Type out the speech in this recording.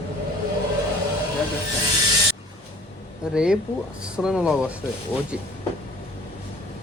రేపు అసలు వ్లాగ్ వస్తుంది ఓజీ.